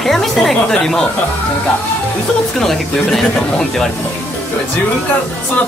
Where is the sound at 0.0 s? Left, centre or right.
Centre.